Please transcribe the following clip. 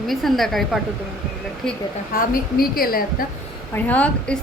मी संध्याकाळी पाठवतो. म्हटलं ठीक आहे. तर हा मी मी केला आहे आता आणि हा.